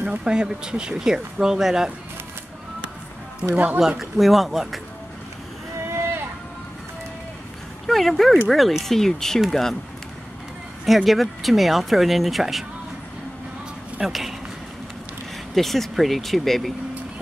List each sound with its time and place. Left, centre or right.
0.0 s speech: right
3.5 s speech: right
4.0 s speech: centre
7.8 s speech: centre
11.1 s speech: centre
14.0 s speech: centre
15.5 s speech: centre